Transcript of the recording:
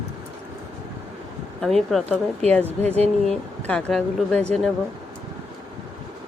আমি প্রথমে পেঁয়াজ ভেজে নিয়ে কাঁকড়াগুলো ভেজে নেব।